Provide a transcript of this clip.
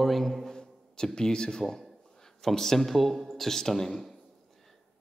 To beautiful, from simple to stunning.